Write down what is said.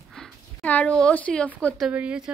R O C of করতে বেরিয়েছে।